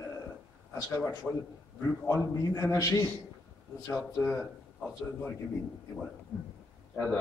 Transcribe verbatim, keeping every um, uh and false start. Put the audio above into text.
Jeg skal i hvert fall bruke all min energi til at, at Norge vinner i morgen. Er det.